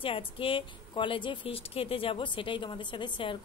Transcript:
আজকে কলেজে ফিস্ট খেতে যাব, সেটাই তোমাদের সাথে শেয়ার।